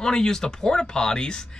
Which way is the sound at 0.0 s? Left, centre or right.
Centre.